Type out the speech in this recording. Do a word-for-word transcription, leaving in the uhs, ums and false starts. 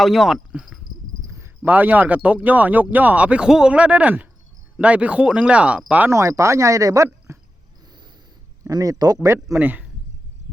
าวยอด บ่าวยอดก็ตกย่อยกย่อเอาไปคู่องแล้วเด้อนั่น ได้ไปคู่หนึ่งแล้วปลาหน่อยปลาใหญ่ได้เบิด อันนี้ตกเบ็ดมานี่